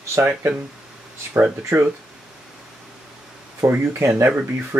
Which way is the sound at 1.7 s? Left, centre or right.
Right.